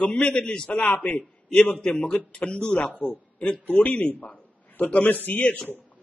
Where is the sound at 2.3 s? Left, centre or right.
Left.